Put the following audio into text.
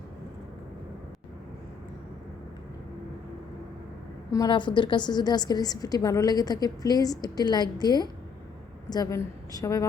আমার আপুদের কাছে যদি আজকের রেসিপিটি ভালো লেগে থাকে প্লিজ একটি লাইক দিয়ে যাবেন। সবাই।